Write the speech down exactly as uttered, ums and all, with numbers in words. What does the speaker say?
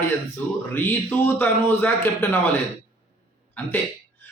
Audience Ritu Tanuja captain అవ్వలేదు అంతే.